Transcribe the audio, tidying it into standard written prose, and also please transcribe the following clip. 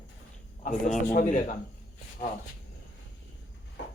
আস্তে আস্তে সবই দেখান। হ্যাঁ।